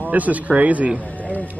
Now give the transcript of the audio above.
This is crazy.